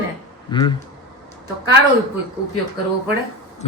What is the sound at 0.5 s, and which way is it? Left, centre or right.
Speech, centre.